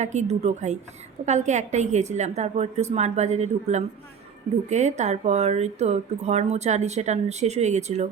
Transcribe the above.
কি দুটো খাই। তো কালকে একটাই খেয়েছিলাম। তারপর একটু স্মার্ট বাজারে ঢুকলাম, ঢুকে তারপর তো একটু ঘর মোছার সেটা শেষ হয়ে গেছিলো।